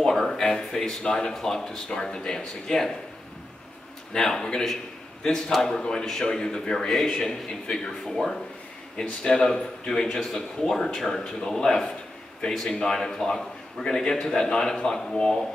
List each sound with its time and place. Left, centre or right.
0.1 s a sound: centre
1.3 s a man's voice: centre
4.1 s a man's voice: centre
5.5 s a man's voice: centre
5.8 s a man's voice: centre
6.9 s a man's voice: centre